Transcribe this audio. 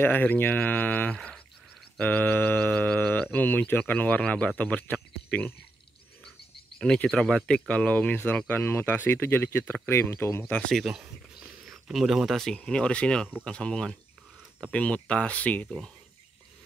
Akhirnya memunculkan warna atau bercak pink. Ini citra batik, kalau misalkan mutasi itu jadi citra krim tuh, mutasi tuh. Mudah mutasi. Ini orisinil bukan sambungan, tapi mutasi itu.